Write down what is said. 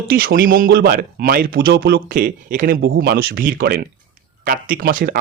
প্রতি শনি মঙ্গলবার মায়ের পূজা উপলক্ষে এখানে বহু মানুষ ভিড় করেন। কার্তিক মাসের।